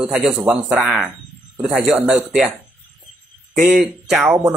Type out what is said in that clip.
ឬថាយើងស្រវឹងស្រា ឬថាយើងអត់នៅផ្ទះ គេចោលមុន។